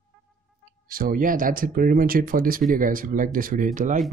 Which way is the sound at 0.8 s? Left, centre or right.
Right.